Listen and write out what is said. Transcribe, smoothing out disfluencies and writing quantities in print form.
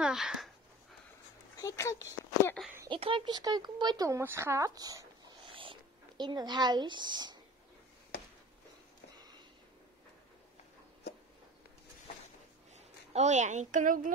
Ik ga dus kijken hoe bij Thomas gaat. In het huis. Oh ja, ik kan ook nog.